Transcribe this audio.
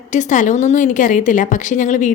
സ്ഥലമൊന്നും എനിക്കറിയത്തില്ല. പക്ഷേ ഞങ്ങൾ